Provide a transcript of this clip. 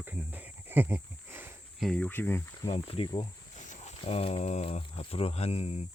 좋겠는데 욕심이 그만 부리고 앞으로 한.